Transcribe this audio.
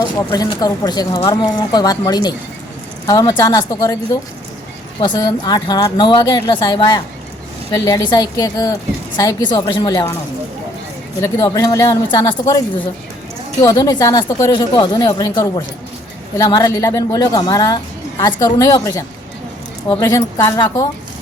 Operation કરવું પડશે. સવારમાં કોઈ વાત મળી નહીં. સવારમાં ચા નાસ્તો કરી દીધો. પછી 8, 8:30, 9 વાગે એટલે સાહેબ આવ્યા. એટલે લેડીઝ સાહેબ કે સાહેબ કીધું ઓપરેશનમાં લેવાનો છે. એટલે કીધું ઓપરેશનમાં લેવાનું, મેં ચા નાસ્તો કરી દીધો છે. કે વાંધો નહીં, ચા નાસ્તો કર્યો છે, કોઈ વાંધો નહીં, ઓપરેશન કરવું પડશે. એટલે અમારા લીલાબેન બોલ્યો કે અમારા આજ કરવું નહીં ઓપરેશન, ઓપરેશન કાલ રાખો.